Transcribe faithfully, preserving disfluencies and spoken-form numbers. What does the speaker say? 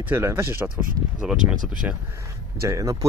Tyle. Weź jeszcze otwórz. Zobaczymy, co tu się dzieje. No.